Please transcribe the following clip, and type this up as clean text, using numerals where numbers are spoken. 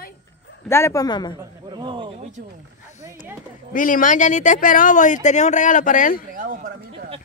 Dale pues, mamá. Billy Man ya ni te esperó vos y tenía un regalo para él.